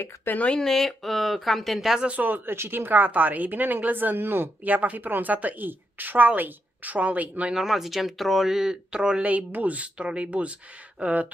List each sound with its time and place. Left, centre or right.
0.3 s speech: left
0.7 s speech: centre
2.2 s speech: right
3.1 s a woman's voice: right
4.6 s a woman's voice: right
7.5 s speech: centre
9.2 s speech: right
9.9 s speech: right